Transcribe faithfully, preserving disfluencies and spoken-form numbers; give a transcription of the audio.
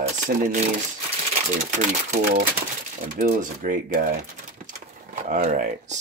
Sending these. They're pretty cool. And Bill is a great guy. All right.